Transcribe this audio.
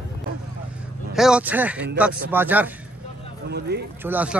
হে হচ্ছে কক্সবাজার, চলে আসলাম।